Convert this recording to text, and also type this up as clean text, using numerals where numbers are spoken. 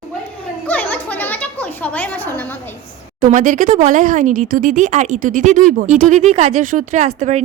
কই আমার সোনামাটা কই? সবাই আমার সোনামা গাইস। তোমাদেরকে তো বলাই হয়নি, ঋতু দিদি আর ইতু দিদি দুই বোন। ইতু দিদি কাজের সূত্রে আসতে পারেনি।